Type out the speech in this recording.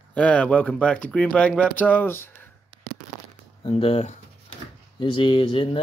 Welcome back to Greenbank Reptiles. And Izzy is in